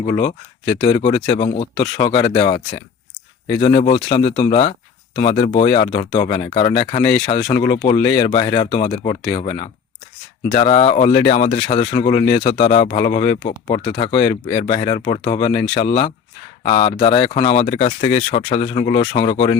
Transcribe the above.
গুলো যে তৈরি করেছে এবং উত্তর সহকারে দেওয়া আছে। এই জন্য বলছিলাম যে তোমরা তোমাদের বই আর ধরতে হবে না, কারণ এখানে এই সাজেশনগুলো পড়লে এর বাইরে আর তোমাদের পড়তে হবে না। যারা অলরেডি আমাদের সাজেশনগুলো নিয়েছো তারা ভালোভাবে পড়তে থাকো, এর বাইরে আর পড়তে হবে না ইনশাল্লাহ। আর যারা এখন আমাদের কাছ থেকে শর্ট সাজেশনগুলো সংগ্রহ করে।